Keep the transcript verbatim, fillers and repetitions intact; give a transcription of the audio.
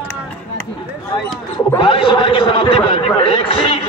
बाईस ओवर की समाप्ति पर एक।